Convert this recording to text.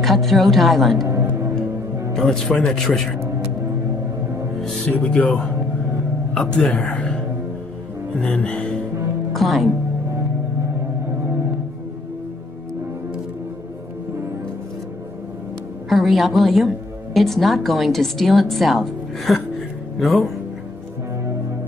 Cutthroat Island. Now let's find that treasure. See, we go up there. And then... Climb. Hurry up, will you? It's not going to steal itself. No.